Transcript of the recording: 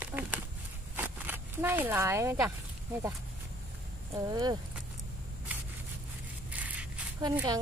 ในหลายไหมจ้ะ นี่จ้ะ เออ เพิ่นก็